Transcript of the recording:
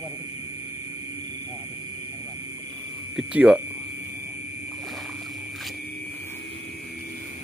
Kecil tak?